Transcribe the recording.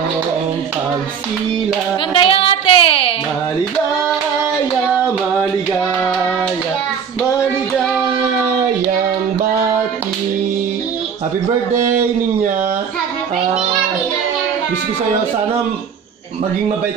Pagsila. Ganda yung ate. Maligaya, maligaya, maligayang bati. Happy birthday, Ninya. Happy birthday, Ate Ninya. Wish ko sa'yo, sana maging mabait.